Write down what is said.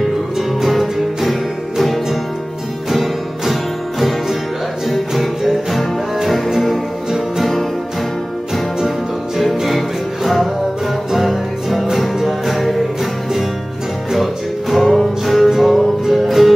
รู้ว่าพรุ่งนี้ จะรักเธอกี่แค่ไหน ต้องเจอกี่ปัญหามากมายเท่าไร ก็จะพอจะพอเลิก